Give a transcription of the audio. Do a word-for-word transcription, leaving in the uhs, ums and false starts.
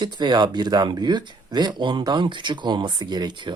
Eşit veya birden büyük ve ondan küçük olması gerekiyor.